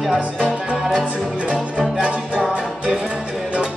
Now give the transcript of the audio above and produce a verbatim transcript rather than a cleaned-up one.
Doesn't matter to you that you've gone and given it away.